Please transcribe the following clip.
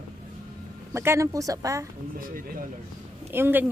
Magkano ang puso pa? Almost $8. Yung ganyan.